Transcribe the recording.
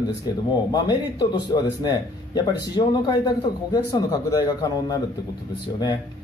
んですけれども、メリットとしてはですね、やっぱり市場の開拓とか顧客層の拡大が可能になるってことですよね。